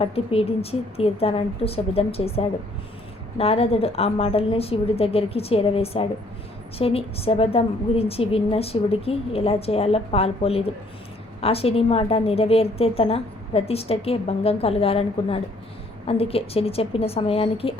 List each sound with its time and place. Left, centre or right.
0.0 s a woman's voice: left